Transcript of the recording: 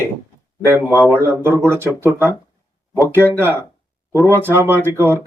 నేను మా వాళ్ళందరూ కూడా చెప్తున్నా. ముఖ్యంగా పూర్వ సామాజిక వర్గ.